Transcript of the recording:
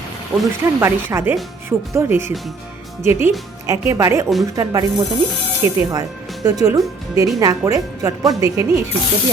অনুষ্ঠান বাড়ির স্বাদের শুক্তো রেসিপি, যেটি একেবারে অনুষ্ঠান বাড়ির মতনই খেতে হয়। তো চলুন দেরি না করে চটপট দেখে নিই এই শুক্তোটি।